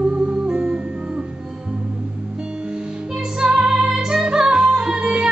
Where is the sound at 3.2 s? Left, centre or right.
Centre.